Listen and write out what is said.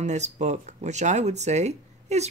This book, which I would say is